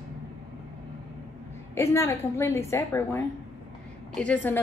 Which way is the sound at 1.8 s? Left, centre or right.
Centre.